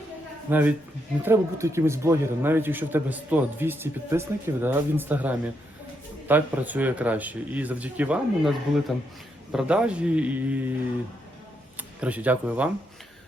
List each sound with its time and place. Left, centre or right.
0.5 s speech: centre
11.8 s speech: centre